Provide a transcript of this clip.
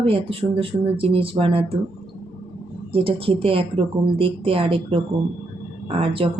এত সুন্দর সুন্দর জিনিস বানাতো, যেটা খেতে একরকম, দেখতে আরেক রকম। আর যখন